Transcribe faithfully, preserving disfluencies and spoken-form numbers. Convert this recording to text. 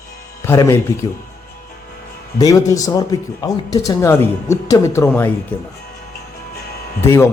ഭരമേൽപ്പിക്കൂ, ദൈവത്തിൽ സമർപ്പിക്കൂ. ആ ഉറ്റ ചങ്ങാതിയും ഉറ്റമിത്രവുമായിരിക്കുന്ന ദൈവം.